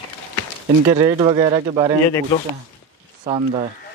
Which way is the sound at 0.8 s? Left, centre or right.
Centre.